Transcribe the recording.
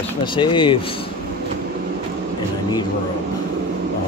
Christmas Eve, and I need room.